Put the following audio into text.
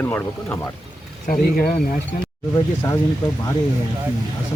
ಮಾಡಬೇಕು, ನಾ ಮಾಡ್ತೀನಿ. ಸರ್, ಈಗ ನ್ಯಾಷನಲ್ ಇದ್ರ ಬಗ್ಗೆ ಸಾರ್ವಜನಿಕರು ಭಾರಿ.